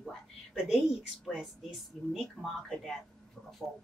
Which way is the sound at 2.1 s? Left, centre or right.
Centre.